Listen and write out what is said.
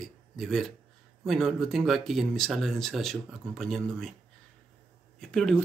ver. Bueno, lo tengo aquí en mi sala de ensayo acompañándome. Espero les guste.